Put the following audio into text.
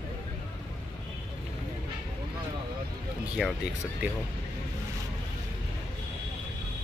ये आप देख सकते हो।